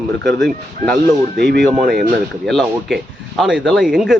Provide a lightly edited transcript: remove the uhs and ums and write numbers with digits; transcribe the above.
இருக்கிறது, நல்ல ஒரு தெய்வீகமான எண்ணம் இருக்குது, எல்லாம் ஓகே. ஆனால் இதெல்லாம் எங்கே